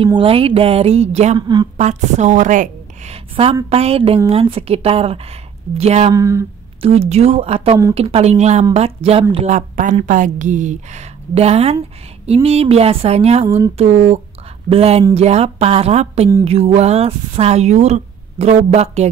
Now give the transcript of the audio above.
Dimulai dari jam 4 sore sampai dengan sekitar jam 7 atau mungkin paling lambat jam 8 pagi. Dan ini biasanya untuk belanja para penjual sayur gerobak ya.